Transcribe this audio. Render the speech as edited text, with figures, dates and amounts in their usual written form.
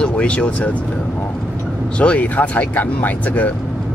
维修车子的哦，所以他才敢买这个。